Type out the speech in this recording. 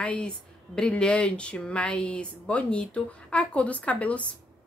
Mais brilhante, mais bonito, a cor dos cabelos.